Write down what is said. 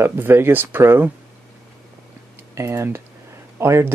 Up Vegas Pro, and all you have to